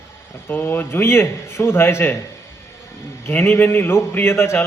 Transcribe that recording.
તો જોઈએ શું થાય છે. ગેનીબેનની લોકપ્રિયતા ચાલે.